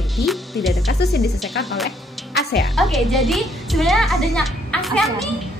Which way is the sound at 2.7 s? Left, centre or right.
Centre.